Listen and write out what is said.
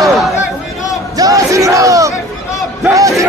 Jai Shri Ram.